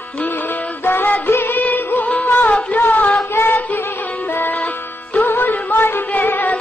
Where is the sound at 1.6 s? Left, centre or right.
Left.